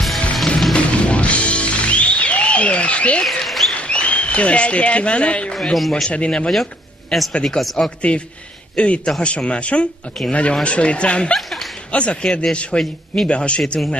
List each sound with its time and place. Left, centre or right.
0.0 s music: centre
0.7 s music: left
3.3 s a sound: centre
3.8 s speech: left
5.5 s speech: centre
6.0 s speech: left
6.5 s speech: centre
8.7 s a man's voice: left